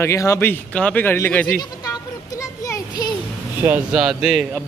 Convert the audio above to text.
आगे। हाँ भाई, कहाँ पे गाड़ी लगाई थी? पता, पर अब्दुल्ला भी आए थे। शहजादे। अब।